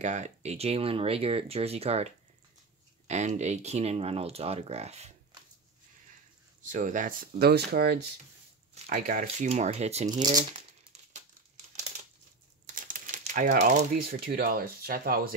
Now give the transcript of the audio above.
Got a Jalen Reagor jersey card and a Keenan Reynolds autograph. So that's those cards. I got a few more hits in here. I got all of these for $2, which I thought was